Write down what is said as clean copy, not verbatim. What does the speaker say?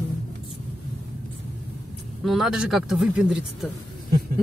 Ну, надо же как-то выпендриться-то.